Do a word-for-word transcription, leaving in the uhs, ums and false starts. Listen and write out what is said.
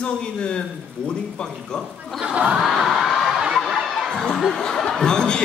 성이는 모닝빵인가? 아기.